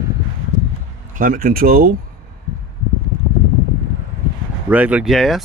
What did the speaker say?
Climate control, regular gas.